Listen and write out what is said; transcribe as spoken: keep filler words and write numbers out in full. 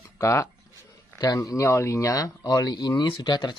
Buka. Dan ini olinya. Oli ini sudah tercampur.